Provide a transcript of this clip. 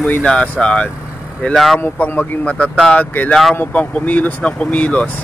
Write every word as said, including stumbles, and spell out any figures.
Mo inaasahan. Kailangan mo pang maging matatag, kailangan mo pang kumilos ng kumilos.